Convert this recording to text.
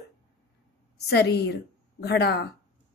शरीर, घड़ा।